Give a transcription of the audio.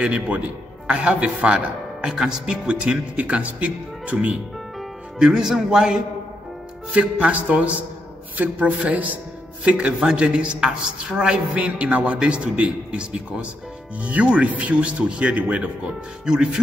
Anybody. I have a father. I can speak with him. He can speak to me. The reason why fake pastors, fake prophets, fake evangelists are striving in our days today is because you refuse to hear the word of God. You refuse.